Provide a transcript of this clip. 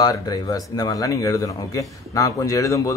Car drivers, இந்த மாதிரிலாம் நீங்கள் எழுதணும். ஓகே, நான் கொஞ்சம் எழுதும்போது.